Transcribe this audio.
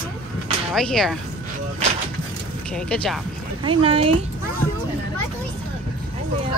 Yeah, right here. Okay, good job. Hi, Nai.